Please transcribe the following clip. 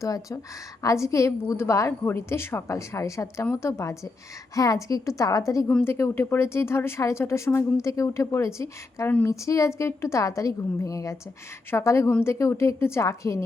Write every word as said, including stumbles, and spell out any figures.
আছো। আজকে বুধবার, ঘড়িতে সকাল সাড়ে সাতটা মতো বাজে। হ্যাঁ, আজকে একটু তাড়াতাড়ি ঘুম থেকে উঠে পড়েছি, ধরো সাড়ে ছটার সময় ঘুম থেকে উঠে পড়েছি, কারণ মিছরির আজকে একটু তাড়াতাড়ি ঘুম ভেঙে গেছে। সকালে ঘুম থেকে উঠে একটু চা খেয়ে।